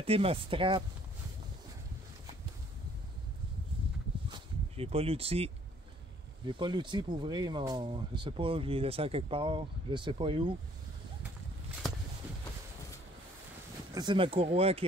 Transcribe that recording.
Ma strap. J'ai pas l'outil. J'ai pas l'outil pour ouvrir mon. Je sais pas, je l'ai laissé à quelque part. Je sais pas où. C'est ma courroie qui